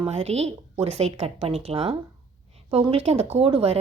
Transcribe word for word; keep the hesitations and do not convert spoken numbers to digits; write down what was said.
மாதிரி ஒரு side cut பண்ணிக்கலாம். இப்போ உங்களுக்கு அந்த கோடு வர.